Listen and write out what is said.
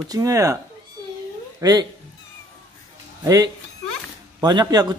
Kucingnya ya? Banyak ya.